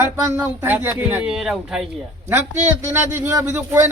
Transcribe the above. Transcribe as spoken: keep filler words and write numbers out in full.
સરપંચ ને ઉઠાઈ ગયા ટીનાજી. નક્કી એરા ઉઠાઈ ગયા. નક્કી ટીનાજી સિવાય બીજું કોઈ.